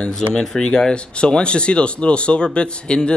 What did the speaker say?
And zoom in for you guys. So once you see those little silver bits in